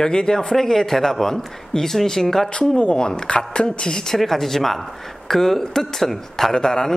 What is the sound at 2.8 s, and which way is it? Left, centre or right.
Speech, left.